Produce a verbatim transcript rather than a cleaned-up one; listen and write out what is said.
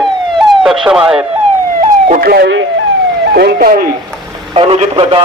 सक्षम आहेत. कुठलाही कोणताही अनुचित प्रकार.